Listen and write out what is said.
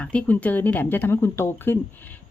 ที่คุณเจอนี่แหละมันจะทำให้คุณโตขึ้น